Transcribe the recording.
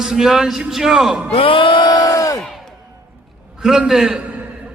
싶죠? 네. 그런데.